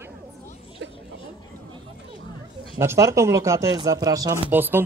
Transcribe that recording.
Na czwartą lokatę zapraszam Boston.